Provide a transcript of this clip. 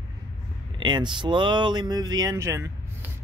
And slowly move the engine.